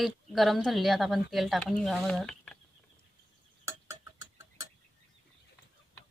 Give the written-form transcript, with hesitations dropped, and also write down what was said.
गरम झालेली, आता आपण तेल टाकून घेऊ अगोदर.